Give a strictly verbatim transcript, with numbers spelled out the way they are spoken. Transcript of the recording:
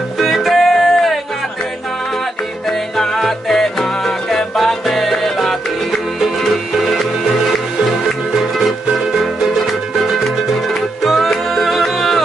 Di tengah-tengah, di tengah-tengah kembang melati.